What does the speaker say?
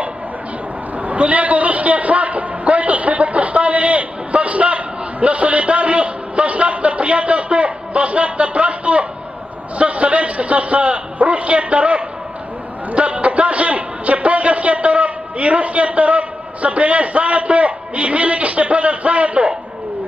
До него руския флаг, който сме го поставили в знак на солидарност, в знак на приятелство, в знак на братство с руският народ. Да покажем, че българският народ и руският народ са били заедно и винаги ще бъдат заедно.